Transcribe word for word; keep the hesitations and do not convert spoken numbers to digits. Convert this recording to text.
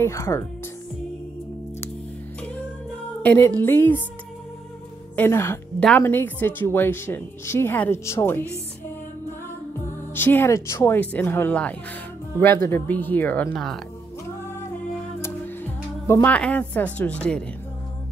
Hurt. And at least in her, Dominique's situation, she had a choice. She had a choice in her life, whether to be here or not. But my ancestors didn't.